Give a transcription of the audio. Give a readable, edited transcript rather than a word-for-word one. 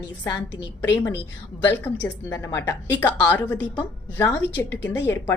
శాంతిని, ప్రేమని welcome చేస్తుందన్నమాట. ఇక ఆరవ దీపం రావి చెట్టు కింద ఏర్పాటు.